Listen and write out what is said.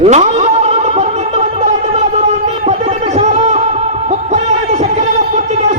నాలుగవ రౌండ్ 1200 అడుగుల దూరాన్ని 10 నిమిషాల 35 సెకండ్ల పూర్తి.